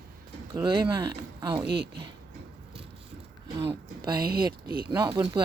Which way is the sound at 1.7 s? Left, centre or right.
Right.